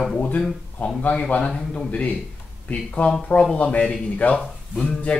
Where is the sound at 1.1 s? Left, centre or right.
Left.